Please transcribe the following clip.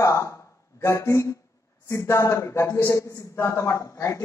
గతి సిద్ధాంతం, గతిజ శక్తి సిద్ధాంతం అంటాం.